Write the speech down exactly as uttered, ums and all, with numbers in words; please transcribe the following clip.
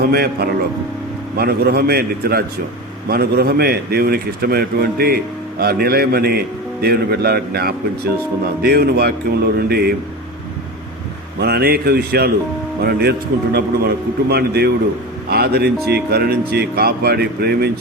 గృహమే పరలోకం, మన గృహమే నిత్యరాజ్యం, మన గృహమే దేవునికి ఇష్టమైనటువంటి ఆ నిలయమని దేవుని బిడ్డలారా జ్ఞాపకం చేసుకుందాం. దేవుని వాక్యంలో నుండి మన అనేక విషయాలు మనం నేర్చుకుంటున్నప్పుడు మన కుటుంబాన్ని దేవుడు ఆదరించి, కరుణించి, కాపాడి, ప్రేమించి.